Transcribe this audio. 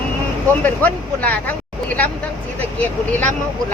ผมเป็นคนพุ้นล่ะ ทั้งบุรีรัมย์ ทั้งศรีสะเกษ บุรีรัมย์ เฮาพุ้นล